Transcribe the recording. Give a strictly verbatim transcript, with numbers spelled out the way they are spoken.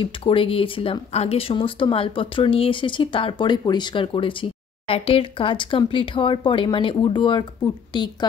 করে গিয়েছিলাম। আগে সমস্ত মালপত্র নিয়ে এসেছি, তারপরে পরিষ্কার করেছি। ফ্ল্যাটের কাজ কমপ্লিট হওয়ার পরে, মানে উডওয়ার্ক, পুট্টি।